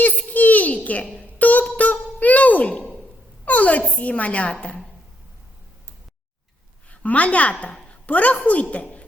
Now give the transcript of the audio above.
Скільки, тобто 0. Молодці, малята. Малята, порахуйте.